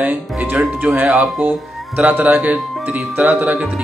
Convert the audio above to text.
Agent जो है आपको तरह तरह के।